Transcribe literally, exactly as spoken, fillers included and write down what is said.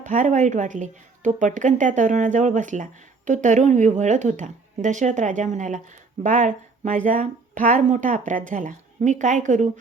फार वाईट वाटले. तो पटकन त्या तरुणाजवळ बसला. तो तरुण विव्हळत होता. दशरथ राजा म्हणाला, बाळ, माझा फार मोठा अपराध झाला. मी काय करू?